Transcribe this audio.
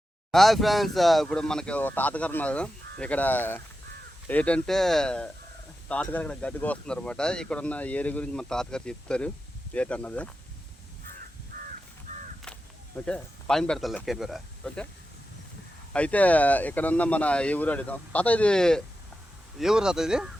Hi friends, ఇప్పుడు మనకి ఒక తాతగారు ఉన్నారు ఇక్కడ. ఏంటంటే తాతగారు ఇక్కడ గడ్డి కోస్తున్నారు అనమాట. ఇక్కడ ఉన్న ఏరియా గురించి మన తాతగారు చెప్తారు ఏంటన్నది. ఓకే, పైన పెడతా కెమెరా. ఓకే, అయితే ఇక్కడ ఉన్న మన ఏ ఊరు అడుగుదాం. తాత, ఇది ఏ ఊరు తాత ఇది?